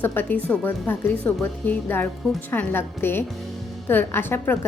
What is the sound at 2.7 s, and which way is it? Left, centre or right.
Speech, left.